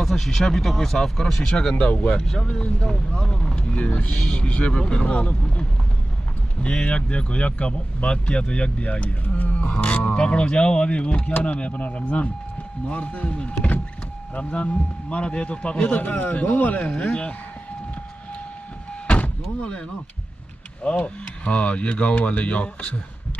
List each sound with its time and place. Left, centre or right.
0.0 s speech: centre
1.4 s speech: centre
1.8 s speech: left
3.7 s speech: left
4.2 s speech: left
6.6 s speech: left
9.6 s speech: left
14.3 s speech: left
16.0 s a man's voice: left
16.9 s speech: left
19.0 s vehicle: left
20.8 s speech: left